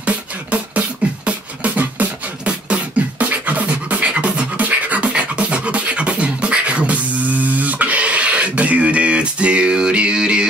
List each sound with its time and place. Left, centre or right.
0.0 s beatboxing: right